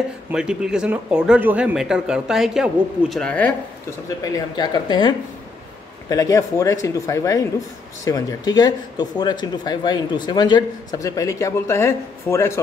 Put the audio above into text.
Multiplication में order जो है मैटर करता है क्या, वो पूछ रहा है। तो सबसे पहले हम क्या करते हैं, पहला क्या है 4x into 5y into 7z, ठीक है। तो 4x into 5y into 7z, सबसे पहले क्या बोलता है 4x।